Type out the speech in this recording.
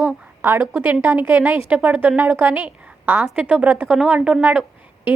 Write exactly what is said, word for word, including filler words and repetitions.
అడుక్కు తినటానికైనా ఇష్టపడుతున్నాడు కానీ ఆస్తితో బ్రతకను అంటున్నాడు.